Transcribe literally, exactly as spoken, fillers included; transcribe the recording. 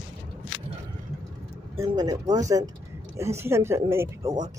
And when it wasn't, I see there's not many people walking.